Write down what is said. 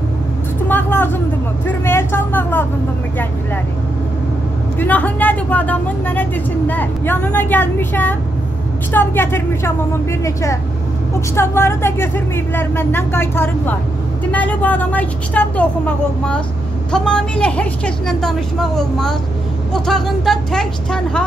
Tutmaq lazımdırmı? Türməyə salmaq lazımdırmı gəncləri? Günahı nədir bu adamın, mənə desinlər. Yanına gəlmişəm, kitab gətirmişəm onun bir neçə. O kitabları da götürməyiblər məndən, qaytarıblar. Deməli, bu adama heç kitab da oxumaq olmaz. Tamamilə heç kəslə danışmaq olmaz. Otağında tək tənha.